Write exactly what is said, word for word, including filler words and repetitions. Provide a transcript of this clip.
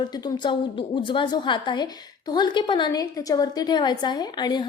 तुमचा उजवा जो हात आहे तो हलकेपणाने त्याच्यावरती ठेवायचा आहे आणि.